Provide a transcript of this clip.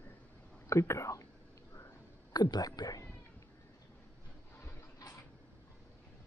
Good girl. Good Blackberry.